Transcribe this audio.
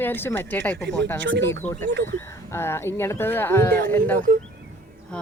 വിചാരിച്ചു മറ്റേ ടൈപ്പ് ബോട്ടാണ്, സ്പീഡ് ബോട്ട്. ഇങ്ങനത്തത് എന്താ.